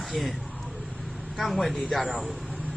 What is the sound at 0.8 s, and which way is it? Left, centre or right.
Vehicle, right.